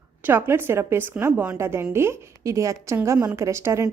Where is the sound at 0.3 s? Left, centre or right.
Right.